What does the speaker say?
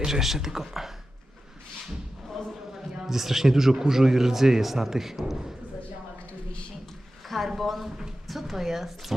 Że jeszcze tylko. Widzę, strasznie dużo kurzu i rdzy jest na tych. Za ziomek tu wisi. Karbon. Co to jest?